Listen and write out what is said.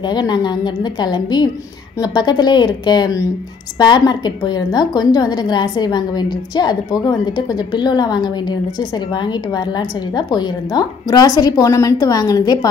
நாங்கள் அங்கேருந்து கிளம்பி அங்கே பக்கத்துலேயே இருக்க ஸ்பேர் மார்க்கெட் போயிருந்தோம். கொஞ்சம் வந்துட்டு கிராசரி வாங்க வேண்டியிருந்துச்சு. அது போக வந்துட்டு கொஞ்சம் பில்லோலாம் வாங்க வேண்டியிருந்துச்சு. சரி வாங்கிட்டு வரலான்னு சொல்லி தான் போயிருந்தோம். கிராசரி போன மந்த் வாங்கினதே.